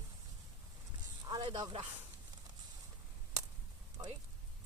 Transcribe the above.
Ale dobra. Oj.